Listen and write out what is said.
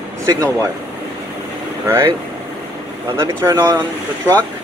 signal wire. Alright, now let me turn on the truck.